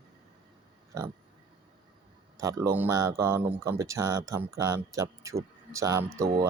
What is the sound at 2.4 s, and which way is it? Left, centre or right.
Speech, centre.